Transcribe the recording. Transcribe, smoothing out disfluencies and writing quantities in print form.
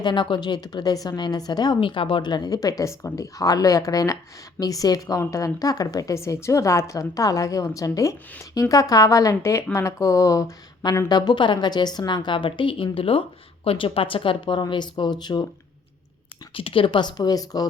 ఏదైనా కొంచెం ఎత్తు ప్రదేశంలో అయినా సరే మీ కబోర్డులో అనేది పెట్టేసుకోండి. హాల్లో ఎక్కడైనా మీకు సేఫ్గా ఉంటుందంటే అక్కడ పెట్టేసేయచ్చు. రాత్రంతా అలాగే ఉంచండి. ఇంకా కావాలంటే మనం డబ్బు పరంగా చేస్తున్నాం కాబట్టి ఇందులో కొంచెం పచ్చకర్పూరం వేసుకోవచ్చు, చిటికెడు పసుపు వేసుకోవచ్చు.